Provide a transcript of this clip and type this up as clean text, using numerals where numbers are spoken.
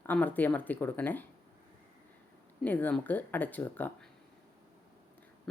അമർത്തി അമർത്തി കൊടുക്കണേ. ഇനി ഇത് നമുക്ക് അടച്ചു വെക്കാം.